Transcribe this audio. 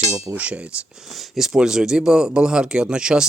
Получается. Использую дві болгарки одночасно.